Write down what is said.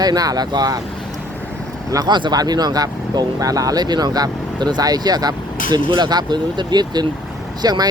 ชัยนาทแล้วก็ นครสวรรค์พี่น้องครับตรงดาราเลยพี่น้องครับถนนสายเอเชียครับขึ้นพุ่นแล้วครับขึ้นอุตรดิตถ์ขึ้นเชียงใหม่